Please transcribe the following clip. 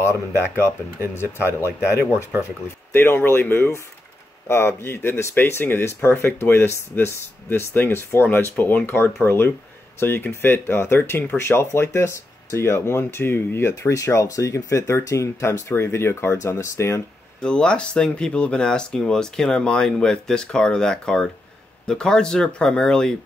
Bottom and back up and zip tied it like that. It works perfectly. They don't really move. And the spacing is perfect the way this thing is formed. I just put one card per loop. So you can fit 13 per shelf like this. So you got 1, 2, you got 3 shelves. So you can fit 13 times 3 video cards on this stand. The last thing people have been asking was, can I mine with this card or that card? The cards that are primarily